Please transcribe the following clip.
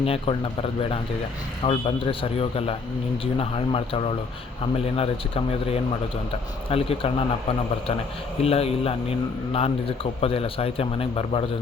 ಯಾಕೆ ಅವಳನ್ನ ಬರೋದು ಬೇಡ ಅಂತಿದ್ಯಾ? ಅವಳು ಬಂದರೆ ಸರಿ ಹೋಗಲ್ಲ, ನಿನ್ನ ಜೀವನ ಹಾಳು ಮಾಡ್ತಾಳೆ ಅವಳು, ಆಮೇಲೆ ಏನಾರು ಹೆಚ್ಚು ಕಮ್ಮಿ ಆದರೆ ಏನು ಮಾಡೋದು ಅಂತ. ಅಲ್ಲಿಗೆ ಕರ್ಣನ ಅಪ್ಪನೂ ಬರ್ತಾನೆ. ಇಲ್ಲ ಇಲ್ಲ, ನೀನು ನಾನು ಇದಕ್ಕೆ ಒಪ್ಪೋದೇ ಇಲ್ಲ, ಸಾಹಿತ್ಯ ಮನೆಗೆ ಬರಬಾರ್ದು.